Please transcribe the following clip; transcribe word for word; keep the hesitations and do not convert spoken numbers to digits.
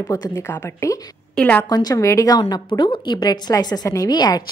పోతుంది కాబట్టి ఇలా కొంచెం వేడిగా ఉన్నప్పుడు ఈ బ్రెడ్ స్లైసెస్ అనేవి యాడ్.